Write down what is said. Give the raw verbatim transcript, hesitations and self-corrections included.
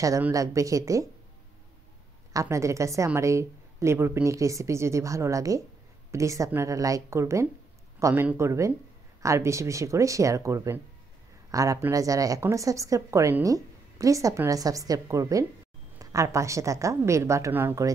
অসাধারণ লাগবে খেতে। আপনাদের কাছে আমার এই লেবুর পিনিক রেসিপি যদি ভালো লাগে প্লিজ আপনারা লাইক করবেন, কমেন্ট করবেন আর বেশি বেশি করে শেয়ার করবেন। আর আপনারা যারা এখনও সাবস্ক্রাইব করেননি প্লিজ আপনারা সাবস্ক্রাইব করবেন আর পাশে থাকা bell button on করে।